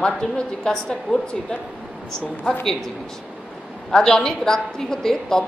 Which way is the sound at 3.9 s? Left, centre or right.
Centre.